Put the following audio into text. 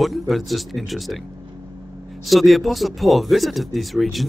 But it's just interesting. So the Apostle Paul visited this region.